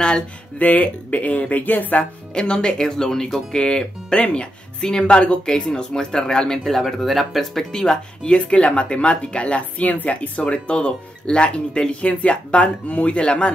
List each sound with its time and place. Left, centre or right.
0.6 s speech: left
2.3 s speech: centre
7.7 s speech: centre